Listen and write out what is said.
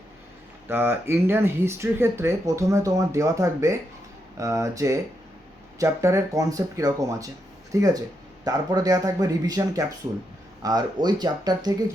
তা ইন্ডিয়ান হিস্ট্রির ক্ষেত্রে প্রথমে তোমার দেওয়া থাকবে যে চ্যাপ্টারের কনসেপ্ট কীরকম আছে, ঠিক আছে? তারপরে দেওয়া থাকবে রিভিশন ক্যাপসুল, আর ওই চ্যাপ্টার থেকে।